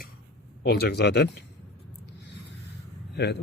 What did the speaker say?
olacak zaten. Evet.